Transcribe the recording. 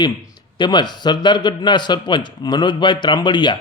Team તેમજ સરદારગઢના સરપંચ મનોજભાઈ ત્રાંબડિયા.